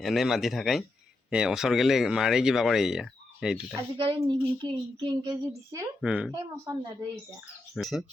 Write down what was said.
এনেই মাতি থাকে, এই ওচৰ গ'লে মাৰে কিবা কৰে। ইয়া সেই দুটা। আজিকালি নিহিংকি হিংকি হিংকে যি দিছিল, সেই মচন নেদে এতিয়া।